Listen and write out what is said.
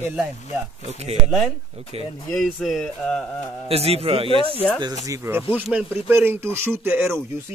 A lion, yeah. Okay. There's a lion. Okay. And here is a zebra, yes. Yeah. There's a zebra. The bushman preparing to shoot the arrow. You see.